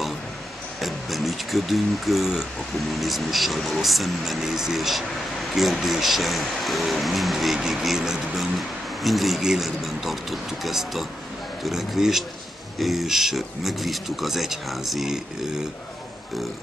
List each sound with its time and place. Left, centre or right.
0.7 s speech: centre